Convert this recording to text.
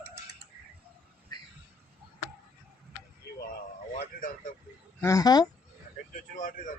Water ఇదంతా. ఆహా. అక్కడి నుంచి వచ్చిన వాటర్ ఇదంతా.